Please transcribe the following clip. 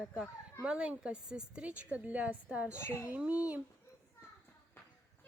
Така маленька сестричка для старшої Мії.